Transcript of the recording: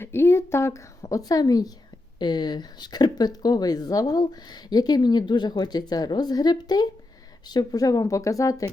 І так, оце мій шкарпетковий завал, який мені дуже хочеться розгребти, щоб вже вам показати.